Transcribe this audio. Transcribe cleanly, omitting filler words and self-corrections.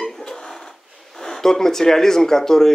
Тот материализм, который